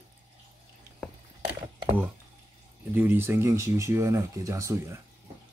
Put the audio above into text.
有，琉璃仙境烧烧的呢，加真媠啊。